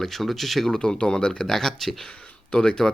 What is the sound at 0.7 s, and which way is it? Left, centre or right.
Speech, left.